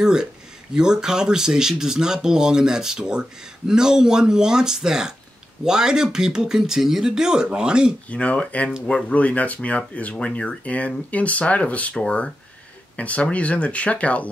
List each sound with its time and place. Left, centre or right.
0.0 s speech: centre
8.1 s speech: left